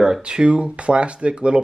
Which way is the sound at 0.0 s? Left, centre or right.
Right.